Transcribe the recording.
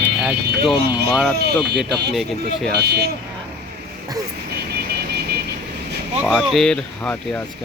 একদম মারাত্মক get up নিয়ে কিন্তু সে আসে পাটের হাটে আজকে।